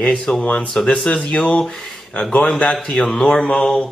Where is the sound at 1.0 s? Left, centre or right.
Left.